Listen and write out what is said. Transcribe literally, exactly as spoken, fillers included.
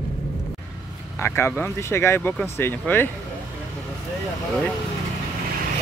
Acabamos de chegar em Bocancei, não foi? Foi.